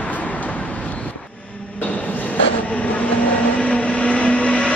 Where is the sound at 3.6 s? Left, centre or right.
Left.